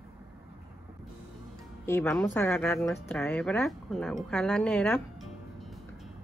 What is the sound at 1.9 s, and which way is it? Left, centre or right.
A woman's voice, centre.